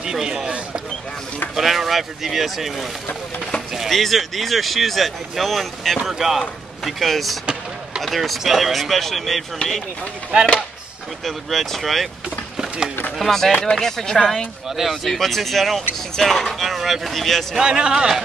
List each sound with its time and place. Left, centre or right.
0.0 s a man's voice: centre
1.5 s speech: centre
3.9 s speech: centre
10.3 s a man's voice: right
11.2 s speech: centre
12.5 s a sound: centre
13.2 s speech: centre
17.6 s a man's voice: right